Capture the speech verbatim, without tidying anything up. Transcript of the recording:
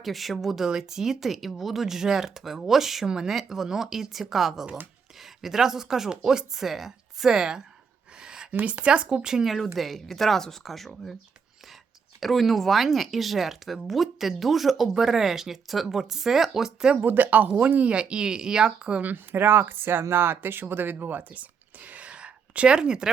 Що буде летіти і будуть жертви. Ось що мене воно і цікавило. Відразу скажу, ось це, це місця скупчення людей. Відразу скажу. Руйнування і жертви. Будьте дуже обережні, це- бо це ось це буде агонія і як ем, реакція на те, що буде відбуватись. В червні треба.